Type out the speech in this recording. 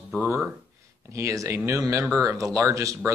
Brewer, and he is a new member of the largest